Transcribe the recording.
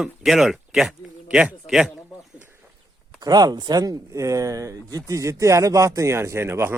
Gel oğlum gel. Gel gel. Kral sen ciddi ciddi yani baktın yani şeyine. Bak.